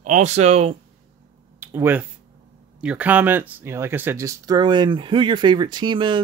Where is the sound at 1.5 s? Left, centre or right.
Centre.